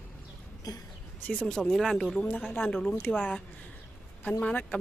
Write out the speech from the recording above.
สีส้มๆนี่ร้านดูลุ่มนะคะร้านดูลุ่มที่ว่า พันมากำ